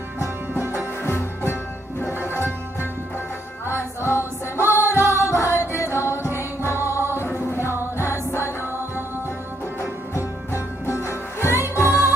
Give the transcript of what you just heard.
از آسمان آمد ندا کای ماهرویان السلام.